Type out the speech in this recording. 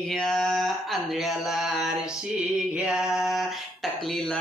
घ्या, आंधळ्याला आरशी घ्या, टकलीला.